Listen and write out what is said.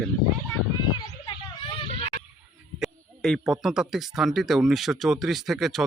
এই প্রত্নতাত্ত্বিক স্থানটিতে 1934 থেকে